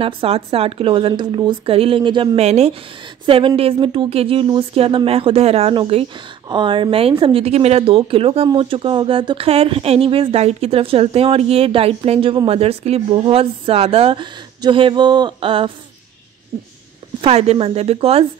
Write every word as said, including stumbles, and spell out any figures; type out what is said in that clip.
आप सात से आठ किलो वज़न तो लूज़ कर ही लेंगे। जब मैंने सेवन डेज़ में टू के जी लूज़ किया तो मैं खुद हैरान हो गई और मैं नहीं समझी थी कि मेरा दो किलो कम हो चुका होगा। तो खैर एनीवेज डाइट की तरफ चलते हैं। और ये डाइट प्लान जो वो मदर्स के लिए बहुत ज़्यादा जो है वो फ़ायदेमंद है, because.